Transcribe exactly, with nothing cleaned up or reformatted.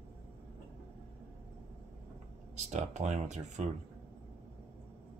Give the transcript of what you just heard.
Stop playing with your food.